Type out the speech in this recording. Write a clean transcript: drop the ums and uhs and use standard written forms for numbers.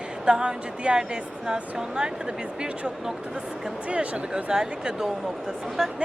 Daha önce diğer destinasyonlarda da biz birçok noktada sıkıntı yaşadık. Özellikle doğu noktasında.